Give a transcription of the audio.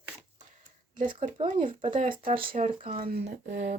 Для скорпіонів випадає старший аркан.